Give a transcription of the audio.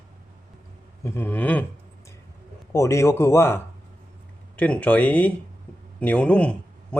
ข้อดีก็คือว่า เส้นใส เหนียวนุ่ม